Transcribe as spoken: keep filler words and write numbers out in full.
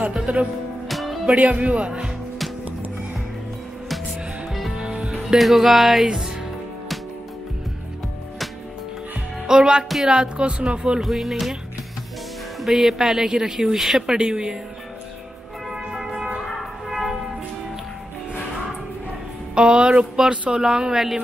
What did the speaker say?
आता तो बढ़िया व्यू आ रहा है। देखो गाइस, और बाकी रात को स्नोफॉल हुई नहीं है भाई, ये पहले की रखी हुई है, पड़ी हुई है। और ऊपर सोलांग वैली।